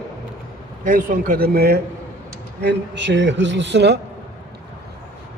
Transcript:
En son kademeye, en şeye hızlısına.